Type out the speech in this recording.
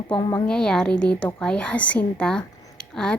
Pong mangyayari dito kay Jacinta at